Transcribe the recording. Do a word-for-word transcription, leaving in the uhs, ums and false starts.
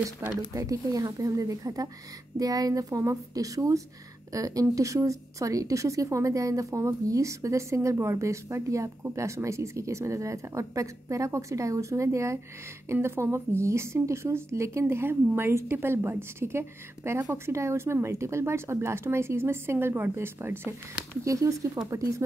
बड होता है, ठीक है। यहाँ पे हमने देखा था they are in the form of tissues, in tissues sorry tissues की फॉर्म में they are in the form of yeast with a single broad based bud। ये आपको ब्लास्टोमाइसीज के केस में नजर आया था। और पैराकॉक्सीडायोड्स जो है they are in the form of yeast in tissues, लेकिन they have multiple buds, ठीक है। पैराकॉक्सीडायोड्स में मल्टीपल बड्स और ब्लास्टोमाइसीज में single broad based buds हैं। तो यही उसकी प्रॉपर्टीज़ में।